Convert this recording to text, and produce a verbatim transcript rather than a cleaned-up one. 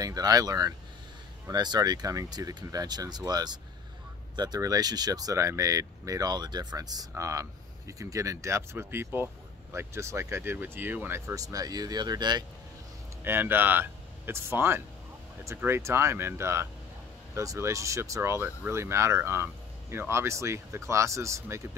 Thing that I learned when I started coming to the conventions was that the relationships that I made made all the difference. Um, you can get in depth with people, like just like I did with you when I first met you the other day. And uh, it's fun. It's a great time, and uh, those relationships are all that really matter. Um, you know, obviously the classes make a